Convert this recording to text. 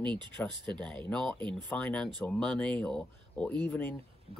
Need to trust today, not in finance or money or even in